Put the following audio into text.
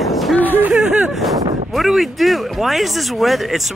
What do we do? Why is this weather? It's